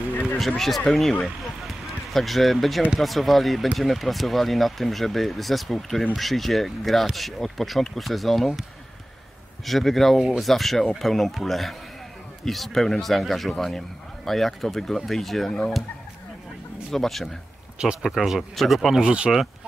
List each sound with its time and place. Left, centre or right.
0.1 s a sound: left
0.4 s speech: centre
1.2 s a sound: centre
3.0 s speech: centre
9.7 s speech: centre
16.9 s speech: centre
17.7 s speech: centre
18.1 s speech: centre